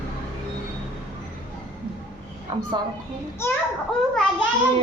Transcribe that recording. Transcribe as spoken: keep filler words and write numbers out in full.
આમ સરખું.